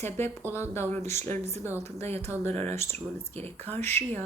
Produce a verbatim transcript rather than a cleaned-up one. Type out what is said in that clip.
Sebep olan davranışlarınızın altında yatanları araştırmanız gerek. Karşıya.